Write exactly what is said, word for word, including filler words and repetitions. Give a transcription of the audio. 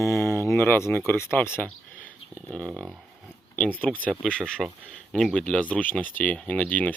Ні разу не користався. Е, Інструкція пише, що ніби для зручності і надійності.